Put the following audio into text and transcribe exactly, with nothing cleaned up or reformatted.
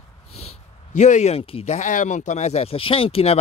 Jöjjön ki, de elmondtam ezerszer, senki ne.